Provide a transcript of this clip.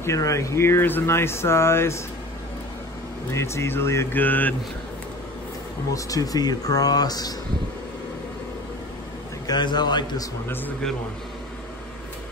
Right here is a nice size. I mean, it's easily a good almost 2 feet across. Hey guys, I like this one. This is a good one.